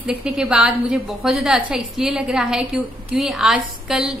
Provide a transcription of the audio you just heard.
देखने के बाद मुझे बहुत ज्यादा अच्छा इसलिए लग रहा है क्योंकि आजकल।